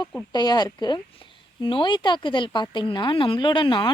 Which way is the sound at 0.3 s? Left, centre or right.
Left.